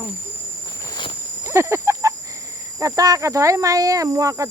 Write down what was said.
กระตากระถอยไหมหมวกกระ